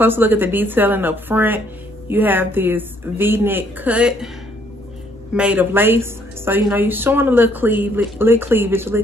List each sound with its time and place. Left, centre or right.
0.0 s a woman's voice: centre
5.3 s a woman's voice: centre